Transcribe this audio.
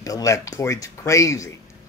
The leftoids crazy.